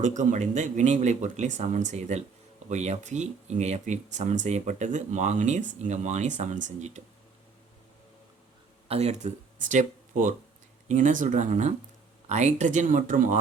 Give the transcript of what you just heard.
ஒடுக்கமடைந்த வினை விளை பொருட்களை சமன் செய்தல். அப்போ எஃப்இ இங்கே எஃப்இ சமன் செய்யப்பட்டது, மாங்கனீஸ் இங்கே மாங்கனீஸ் சமன் செஞ்சிட்டோம். அதுக்கு அடுத்தது ஸ்டெப் 4. இங்கே என்ன சொல்கிறாங்கன்னா, ஹைட்ரஜன் மற்றும்